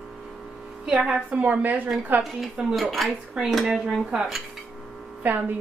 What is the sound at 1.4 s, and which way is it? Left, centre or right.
Speech, right.